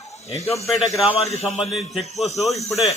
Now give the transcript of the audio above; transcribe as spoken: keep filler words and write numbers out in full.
ఎంకంపేట గ్రామానికి సంబంధించి check post ఇప్పుడే.